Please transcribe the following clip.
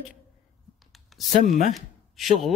سمى شغل.